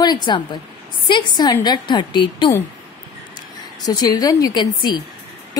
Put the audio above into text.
For example, 632. So children, you can see.